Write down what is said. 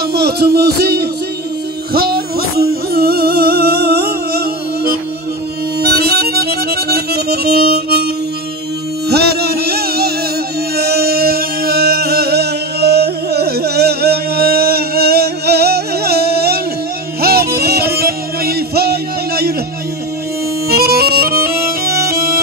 سلامتیمیزی خار اولسون. هره‌نین هر یئرینه ایفا ائله‌ییر.